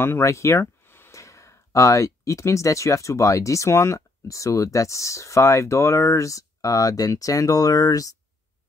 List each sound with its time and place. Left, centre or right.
0.0 s speech: left